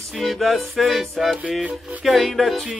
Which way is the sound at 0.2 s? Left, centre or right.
Centre.